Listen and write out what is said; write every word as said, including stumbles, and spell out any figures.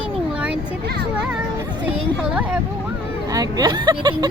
Evening, Lauren T V twelve, saying hello everyone. Aga. Meeting.